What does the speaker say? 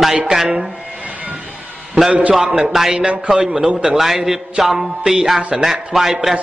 ដៃកាន់នៅជាប់នឹងដៃនឹង ឃើញមនុស្សទាំងឡាយរៀបចំទីអាសនៈថ្វាយព្រះ។